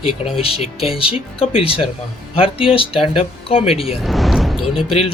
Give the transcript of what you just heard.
1981, Kapil Sharma, Bharatiya stand up comedian. 2 April.